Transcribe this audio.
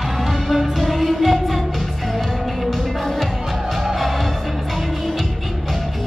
แอบมองเธออยู่นะจ๊ะแต่เธอไม่รู้บ้างเลยแอบสนใจให้นิดนิดแต่